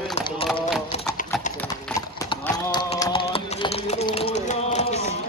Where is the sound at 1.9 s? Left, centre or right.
Centre.